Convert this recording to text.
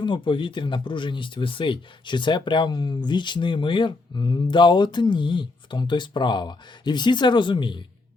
В повітрі напруженість висить. Чи це прям вічний мир? Да от ні, в тому то й справа. І всі це розуміють.